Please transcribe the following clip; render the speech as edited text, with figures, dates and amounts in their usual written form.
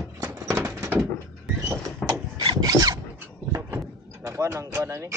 Nakuha nang kuha na ni.